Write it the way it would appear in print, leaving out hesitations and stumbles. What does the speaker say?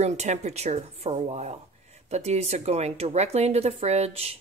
Room temperature for a while. But these are going directly into the fridge.